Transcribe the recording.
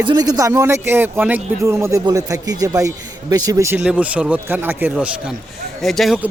এই জন্য কিন্তু আমি অনেক অনেক ভিডিওর মধ্যে বলে থাকি যে ভাই বেশি বেশি লেবুর শরবত খান, আখের রস খান। যাই হোক।